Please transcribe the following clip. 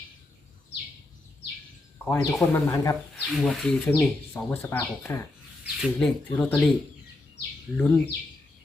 ขอให้ทุกคนมันๆครับงวดที่ถึงนี่2พฤษภา65ถือเลขถือลอตเตอรี่ ลุ้น